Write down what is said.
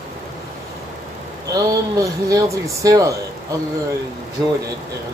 Anything else I can say about it, other than I enjoyed it, and